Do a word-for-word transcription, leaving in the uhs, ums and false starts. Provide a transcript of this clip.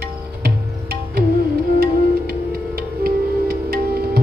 (no speech)